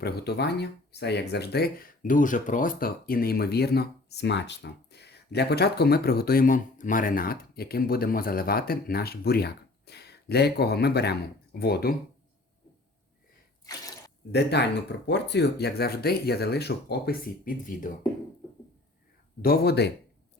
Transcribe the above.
Приготування все як завжди, дуже просто і неймовірно смачно. Для початку ми приготуємо маринад, яким будемо заливати наш буряк, для якого ми беремо воду. Детальну пропорцію, як завжди, я залишу в описі під відео. До води.